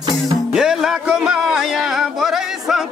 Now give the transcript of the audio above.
एलाको माया बरै।